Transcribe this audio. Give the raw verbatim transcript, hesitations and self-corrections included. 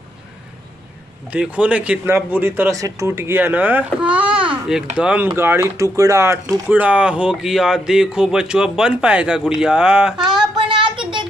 देखो ना कितना बुरी तरह से टूट गया ना। हाँ। एकदम गाड़ी टुकड़ा टुकड़ा हो गया। देखो बच्चों, अब बन पाएगा गुड़िया? हाँ, बना के देख।